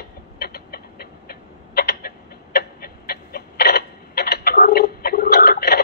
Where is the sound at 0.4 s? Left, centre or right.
Left.